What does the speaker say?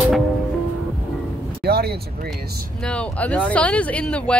The audience agrees. No, the sun is in the way.